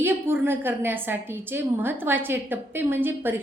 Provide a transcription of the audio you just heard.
पूर्ण करण्यासाठीचे महत्त्वाचे टप्पे म्हणजे.